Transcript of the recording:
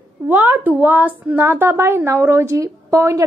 What was Dadabhai Naoroji pointed?